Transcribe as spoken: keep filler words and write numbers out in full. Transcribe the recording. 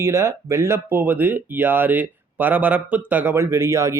வெல்லப்போவது யாரு? பரபரப்பு தகவல் வெளியாகி.